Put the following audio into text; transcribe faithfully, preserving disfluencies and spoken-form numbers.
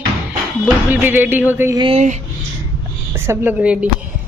बुलबुल भी रेडी हो गई है, सब लोग रेडी।